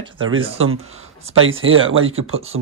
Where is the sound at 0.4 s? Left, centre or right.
Centre.